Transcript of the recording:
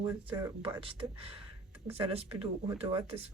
Будете бачити. Так, зараз піду готувати.